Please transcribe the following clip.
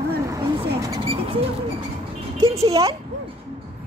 15. 15 yan? 15 yan?